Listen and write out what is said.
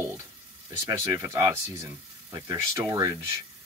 Especially if it's out of season. Like their storage.